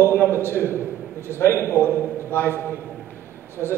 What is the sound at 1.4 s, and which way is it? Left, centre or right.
A man's voice, left.